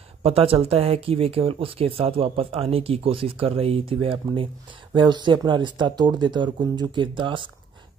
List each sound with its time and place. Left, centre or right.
0.2 s speech: right